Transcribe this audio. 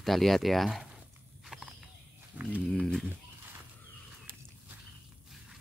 Kita lihat ya.